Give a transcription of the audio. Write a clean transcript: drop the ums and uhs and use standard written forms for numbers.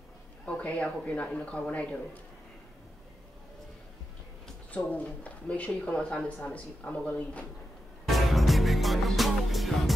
Okay, I hope you're not in the car when I do. So make sure you come on time this time. I'm gonna leave you.